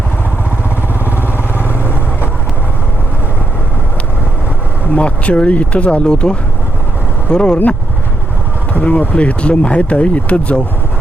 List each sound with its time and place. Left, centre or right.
1.1 s vehicle: right
4.9 s speech: left
7.3 s speech: left
8.8 s speech: left